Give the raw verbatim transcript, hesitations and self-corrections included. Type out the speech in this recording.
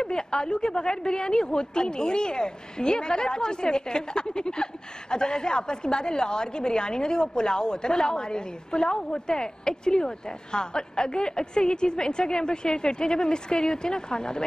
आलू के बगैर बिरयानी होती नहीं है। ये गलत कॉन्सेप्ट है। अच्छा, वैसे आपस की बात है, लाहौर की बिरयानी नहीं होती, वो पुलाव होता है ना हमारे लिए। पुलाव होता है, एक्चुअली होता है। हाँ। और अगर अक्सर ये चीज़ मैं इंस्टाग्राम पर शेयर करती हूँ, जब मैं मिस कर रही होती हूँ ना खाना, तो मैं।